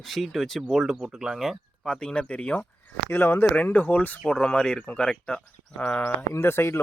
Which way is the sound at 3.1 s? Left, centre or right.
Left.